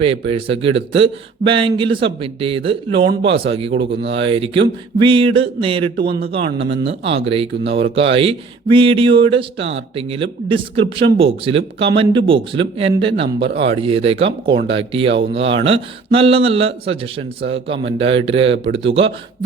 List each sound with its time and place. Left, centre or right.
0.0 s speech: right
4.0 s speech: right
4.3 s speech: right
6.0 s speech: right
6.7 s speech: right
13.4 s speech: right
13.7 s speech: right
14.5 s speech: right
14.8 s speech: right